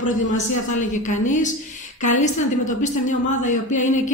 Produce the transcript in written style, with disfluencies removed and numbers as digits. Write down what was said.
Προετοιμασία, θα έλεγε κανείς. Καλείστε να αντιμετωπίσετε μια ομάδα η οποία είναι και